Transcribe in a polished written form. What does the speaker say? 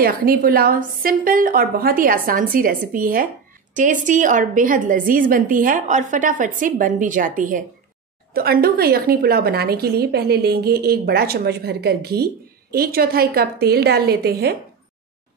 यखनी pulao simple और बहुत ही आसान सी रेसिपी है, टेस्टी और बेहद लजीज बनती है और फटाफट से बन भी जाती है। तो अंडों का यखनी पुलाव बनाने के लिए पहले लेंगे एक बड़ा चम्मच भरकर घी, 1/4 कप तेल डाल लेते हैं।